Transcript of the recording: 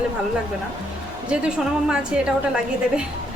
ভালো লাগবে না। যেহেতু সোনামাম্মা আছে, এটা ওটা লাগিয়ে দেবে।